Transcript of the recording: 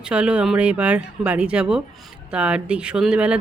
চলো আমরা এবার বাড়ি যাব। তার দিক সন্ধেবেলা।